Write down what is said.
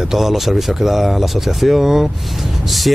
Todos los servicios que da la asociación.